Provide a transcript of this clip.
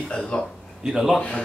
A lot. Eat a lot.